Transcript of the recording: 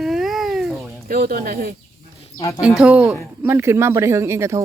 โตตอนใดเฮ้ย เองโทรมันขึ้นมาบ่ได้เฮิงเองก็โทร